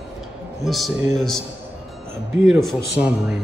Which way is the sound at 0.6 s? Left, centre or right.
Centre.